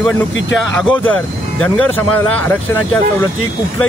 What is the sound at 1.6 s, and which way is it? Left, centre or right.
Speech, centre.